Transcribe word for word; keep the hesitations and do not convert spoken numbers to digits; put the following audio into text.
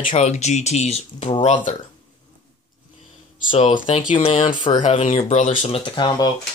Hedgehog G T's brother. So thank you, man, for having your brother submit the combo.